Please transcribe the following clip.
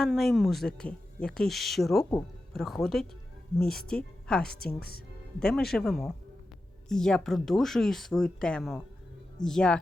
Музики, який щороку проходить в місті Гастінгс, де ми живемо. І я продовжую свою тему, як